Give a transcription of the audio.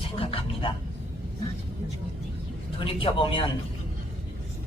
생각합니다. 돌이켜보면.